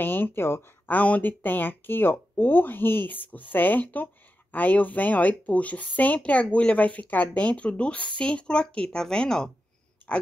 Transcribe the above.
Ó, aonde tem aqui, ó, o risco, certo? Aí, eu venho, ó, e puxo. Sempre a agulha vai ficar dentro do círculo aqui, tá vendo, ó?